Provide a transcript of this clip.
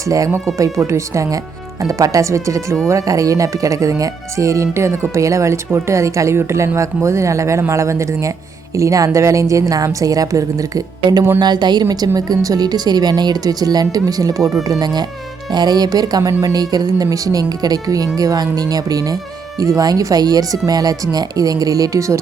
வேகமாக குப்பை போட்டு வச்சுட்டாங்க. அந்த பட்டாசு வச்ச இடத்துல ஊற கரையே நப்பி கிடக்குதுங்க. சரின்ட்டு அந்த குப்பையெல்லாம் வலிச்சு போட்டு அதை கழுவி விட்டுலான்னு பார்க்கும்போது நல்ல வேளை மழை வந்துடுதுங்க. இல்லைன்னா அந்த வேலையும் சேர்ந்து நாம் செய்கிறாப்புல இருந்திருக்கு. 2-3 நாள் தயிர் மிச்சம் இருக்குன்னு சொல்லிட்டு சரி வெண்ணெய் எடுத்து வச்சிடலான்ட்டு மிஷினில் போட்டு விட்ருந்தேங்க. நிறைய பேர் கமெண்ட் பண்ணிக்கிறது இந்த மிஷின் எங்கே கிடைக்கும், எங்கே வாங்குனீங்க அப்படின்னு. இது வாங்கி 5 இயர்ஸுக்கு மேலாச்சுங்க. இது எங்கள் ரிலேட்டிவ்ஸ்.